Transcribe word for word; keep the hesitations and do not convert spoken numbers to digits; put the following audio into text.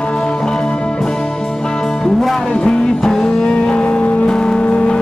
What does he do?